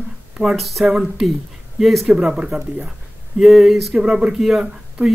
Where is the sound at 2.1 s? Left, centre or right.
Centre.